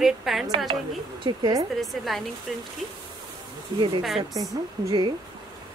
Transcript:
Red pants आ जाएंगी। ठीक है। इस तरह से लाइनिंग प्रिंट की ये देख सकते हैं जी।